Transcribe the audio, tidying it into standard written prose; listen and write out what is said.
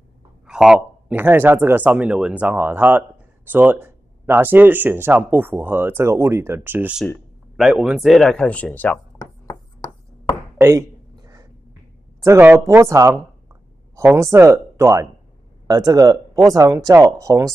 好，你看一下这个上面的文章啊，他说哪些选项不符合这个物理的知识？来，我们直接来看选项 A，这个波长红色短，这个波长较红。